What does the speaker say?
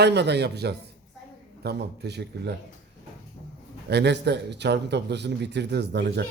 Saymadan yapacağız. Tamam, teşekkürler. Enes de çarpım tablosunu bitirdi, hızlanacak.